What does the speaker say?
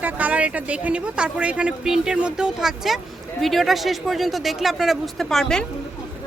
Colour এটা দেখে নিব। তারপরে এখানে প্রিন্টের মধ্যেও থাকছে। ভিডিওটা শেষ পর্যন্ত দেখলে আপনারা বুঝতে পারবেন।